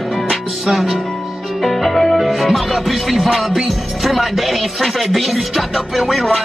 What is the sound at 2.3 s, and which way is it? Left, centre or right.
Speech, centre.